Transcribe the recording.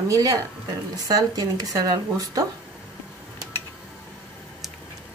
Familia, pero la sal tiene que ser al gusto.